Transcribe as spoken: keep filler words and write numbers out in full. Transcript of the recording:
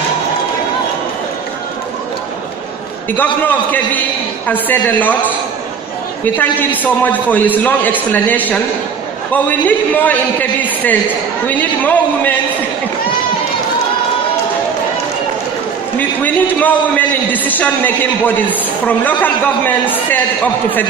The governor of Kebbi has said a lot. We thank him so much for his long explanation. But we need more in Kebbi State. We need more women. We need more women in decision-making bodies from local government, state up to federal.